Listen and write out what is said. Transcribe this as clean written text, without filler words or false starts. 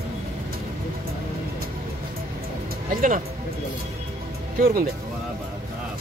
ಅಜಿತಣ್ಣ ಚೂರು ಮುಂದೆ.